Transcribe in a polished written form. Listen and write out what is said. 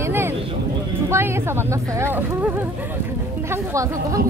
얘는 두바이에서 만났어요. 근데 한국 와서도 한국.